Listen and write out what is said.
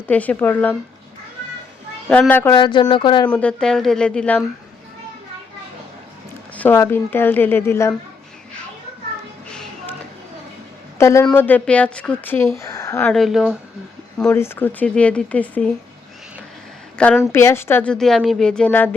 এসে পড়লাম। রান্না করার জন্য কড়ার মধ্যে তেল ঢেলে দিলাম, সয়াবিন তেল ঢেলে দিলাম। তেলের মধ্যে পেঁয়াজ কুচি আর হইল মরিচ কুচি দিয়ে দিতেছি, কারণ পেঁয়াজটা যদি আমি ভেজে না।